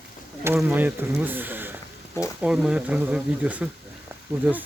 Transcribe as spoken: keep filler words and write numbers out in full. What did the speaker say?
Ormanya turumuz, o Ormanya turumuzun videosu burada.